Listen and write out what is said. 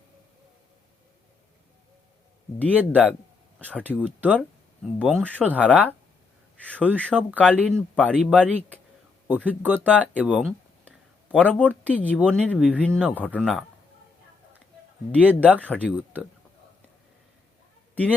ডিএর দাগ সঠিক উত্তর বংশধারা, শৈশবকালীন পারিবারিক অভিজ্ঞতা এবং পরবর্তী জীবনের বিভিন্ন ঘটনা। ডিএর দাগ সঠিক উত্তর। তিনের।